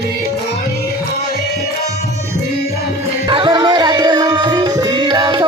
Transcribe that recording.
आदरणीय राज्यमंत्री.